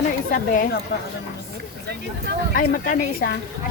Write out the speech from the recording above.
Ano isa, be? Ay, magkano isa?